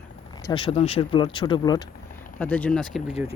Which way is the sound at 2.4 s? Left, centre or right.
Centre.